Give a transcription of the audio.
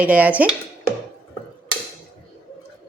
ગયા છે.